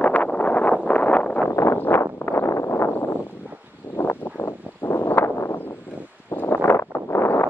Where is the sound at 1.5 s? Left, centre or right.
Left.